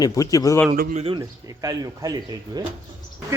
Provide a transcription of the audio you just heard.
ભૂચી ભરવાનું ડબલું દઉં ને, એ કાલનું ખાલી થઈ ગયું હે.